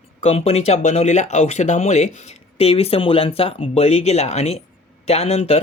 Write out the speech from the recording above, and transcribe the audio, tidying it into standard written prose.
कंपनीच्या बनवलेल्या औषधामुळे 23 मुलांचा बळी गेला आणि त्यानंतर.